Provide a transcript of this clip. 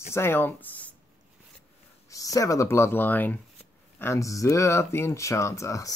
Seance, Sever the Bloodline, and Zur the Enchanter.